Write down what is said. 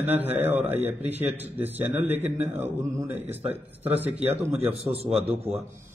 है और I appreciate this channel, लेकिन उन्होंने इस तरह से किया तो मुझे अफसोस हुआ, दुख हुआ।